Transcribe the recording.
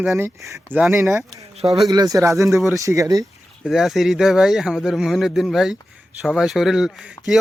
জানি না, সব এগুলো হচ্ছে রাজেন্দ্রপুরের শিকারি। যে আছে হৃদয় ভাই, আমাদের মহিনুদ্দিন ভাই, সবাই শরীর কি।